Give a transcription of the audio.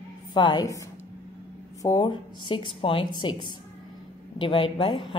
546.6 divided by